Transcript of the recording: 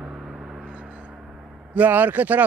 Ve arka taraf.